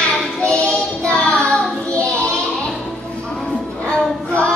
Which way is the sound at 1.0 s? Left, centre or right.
Centre.